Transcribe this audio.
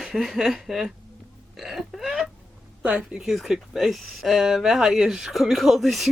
Sayfa 245. Ve hayır, komik olduğu için.